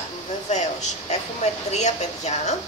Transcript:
Βεβαίως. Έχουμε τρία παιδιά.